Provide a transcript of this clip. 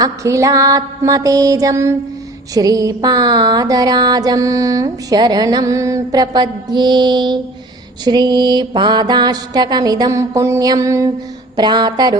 अखिलात्मतेजं श्रीपादराजं शरणं प्रपद्ये। श्रीपादाष्टकमिदं पुण्यं प्रातरु।